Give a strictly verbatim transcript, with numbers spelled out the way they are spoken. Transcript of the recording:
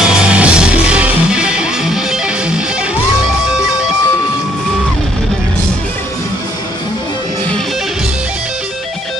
(no speech)